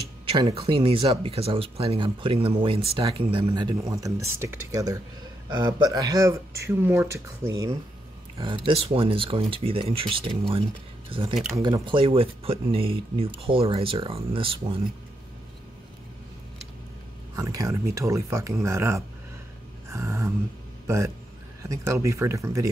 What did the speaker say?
Trying to clean these up because I was planning on putting them away and stacking them, and I didn't want them to stick together. But I have two more to clean. This one is going to be the interesting one, because I think I'm going to play with putting a new polarizer on this one on account of me totally fucking that up. But I think that'll be for a different video.